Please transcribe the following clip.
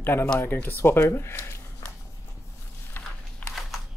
Dan and I are going to swap over.